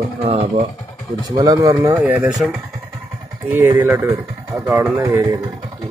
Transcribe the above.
അപ്പോൾ കുരിശുമല എന്ന് പറഞ്ഞാൽ ഏകദേശം ഈ ഏരിയയിലോട്ട് വരും, ആ കാണുന്ന ഏരിയയിൽ.